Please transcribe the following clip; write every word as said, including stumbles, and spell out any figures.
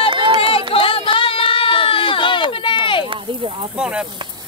Ebony, go, Ebony. Wow, these are awesome. Come on, Ebony.